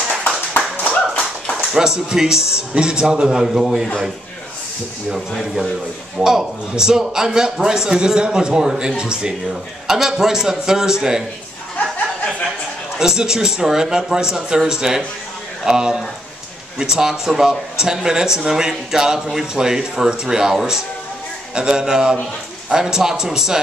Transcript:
Rest in peace. You should tell them how we've only, like, you know, played together like once. Oh, so I met Bryce on Because it's that much more interesting, you know. I met Bryce on Thursday. This is a true story. I met Bryce on Thursday. We talked for about 10 minutes, and then we got up and we played for 3 hours. And then I haven't talked to him since.